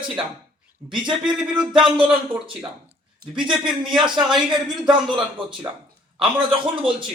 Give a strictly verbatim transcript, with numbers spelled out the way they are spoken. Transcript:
ছিলাম, বিজেপির বিরুদ্ধে আন্দোলন করছিলাম, বিজেপির নিয়ে আসা আইনের বিরুদ্ধে আন্দোলন করছিলাম। আমরা যখন বলছি।